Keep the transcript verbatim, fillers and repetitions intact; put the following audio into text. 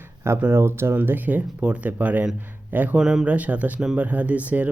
আপনারা উচ্চারণ দেখে পড়তে পারেন। এখন আমরা সাতাশ নম্বর হাদিসের।